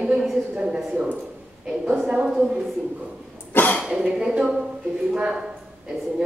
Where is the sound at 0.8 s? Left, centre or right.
Centre.